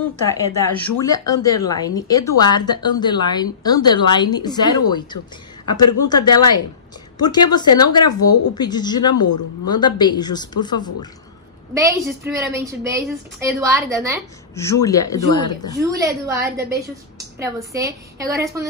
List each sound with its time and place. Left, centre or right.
0.3 s a woman's voice: centre
11.7 s a woman's voice: centre
14.5 s a woman's voice: centre
15.8 s a woman's voice: centre
16.5 s a woman's voice: right
17.4 s a woman's voice: centre